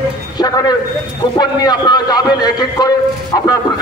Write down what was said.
সেখানে কুপন নিয়ে আপনারা যাবেন এক এক করে আপনার।